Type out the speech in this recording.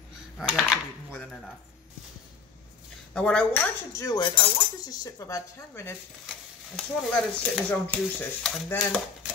All right, that should be more than enough. Now what I want to do is, I want this to sit for about 10 minutes and sort of let it sit in its own juices. And then